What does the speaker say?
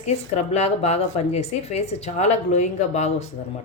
Scrub లాగా బాగా పనిచేసి ఫేస్ చాలా గ్లోయింగ్గా బాగా వస్తుంది అనమాట.